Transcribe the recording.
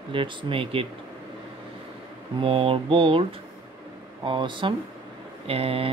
Let's make it more bold. Awesome. And